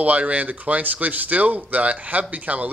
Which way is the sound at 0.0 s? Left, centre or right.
Right.